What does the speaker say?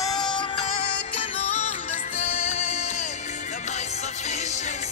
Can understand that my sufficiency.